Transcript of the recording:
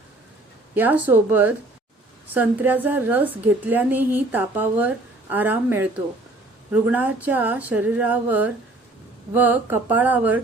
यासोबत संत्र्याचा रस घेतल्यानेही तापावर आराम मिळतो. रुग्णाच्या शरीरावर व कपाळावर.